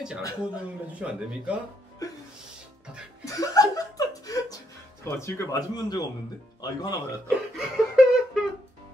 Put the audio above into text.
하지 않고 좀 해주시면 안 됩니까? 잠깐만, 지금까지 맞은 문제가 없는데? 아, 이거 하나 맞았다.